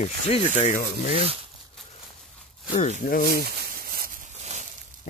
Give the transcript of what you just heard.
See the date on it, man. There's no.